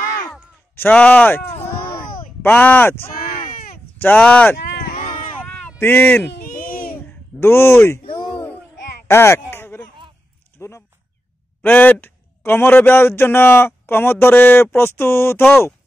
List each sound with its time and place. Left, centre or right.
0.7 s a man's voice: centre
2.4 s a man's voice: left
4.2 s speech: centre
5.4 s a sound: left
5.8 s a man's voice: left
7.3 s speech: left
9.1 s speech: left
9.5 s a sound: left
11.6 s a man's voice: left